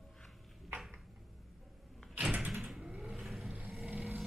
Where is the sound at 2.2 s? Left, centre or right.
Right.